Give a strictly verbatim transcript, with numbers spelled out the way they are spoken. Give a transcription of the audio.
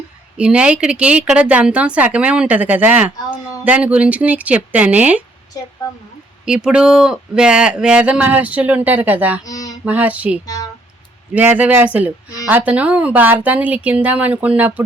వినాయకుడికి ఇక్కడ దంతం సగమే ఉంటది కదా, అవును. దాని గురించి నీకు చెప్తానే. చెప్పమ్మా. ఇప్పుడు వే వేద మహర్షులు ఉంటారు కదా, ఉమ్, మహర్షి ఆ, వేదవ్యాసులు, అతను భారతాన్ని లిఖిందాం అనుకున్నప్పుడు.